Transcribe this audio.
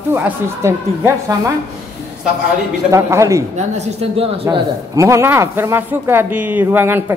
Asisten 3 sama staf ahli bisa staf ahli. Dan asisten 2 masih ada. Mohon maaf, termasuk di ruangan.